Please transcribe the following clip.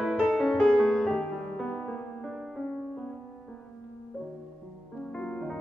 (no speech)